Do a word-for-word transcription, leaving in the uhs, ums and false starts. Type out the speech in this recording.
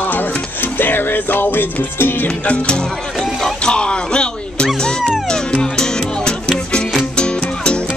There is always whiskey in the car, in the car. Well, we know. There's always whiskey.